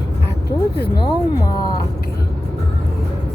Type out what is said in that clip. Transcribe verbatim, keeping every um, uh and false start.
А тут знов маки.